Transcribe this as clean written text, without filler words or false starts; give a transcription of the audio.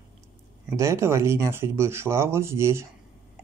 До этого линия судьбы шла вот здесь.